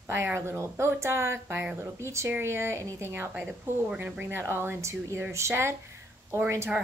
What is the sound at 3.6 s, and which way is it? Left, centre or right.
A woman's voice, right.